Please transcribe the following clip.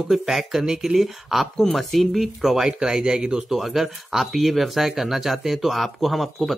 को पैक करने के लिए आपको मशीन भी प्रोवाइड कराई जाएगी। दोस्तों अगर आप ये व्यवसाय करना चाहते हैं तो आपको हम आपको।